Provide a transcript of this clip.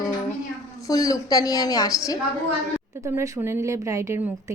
ফুল লুকটা নিয়ে আমি আসছি। তো তোমরা শুনে নিলে ব্রাইডের মুখ থেকে।